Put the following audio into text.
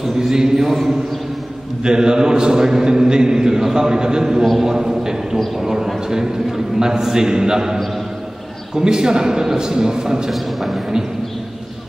Disegno dell'allora sovrintendente della fabbrica del Duomo, architetto, allora non c'erano i titoli, Mazzenda, commissionato dal signor Francesco Pagnani.